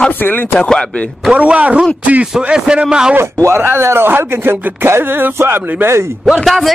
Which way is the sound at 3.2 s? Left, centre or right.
Right.